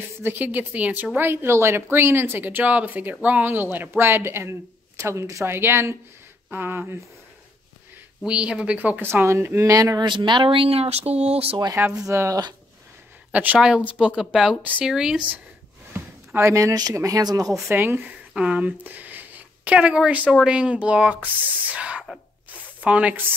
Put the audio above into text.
If the kid gets the answer right, it'll light up green and say good job. If they get it wrong, it'll light up red and tell them to try again. We have a big focus on manners mattering in our school, so I have the A Child's Book About series. I managed to get my hands on the whole thing. Category sorting, blocks, phonics.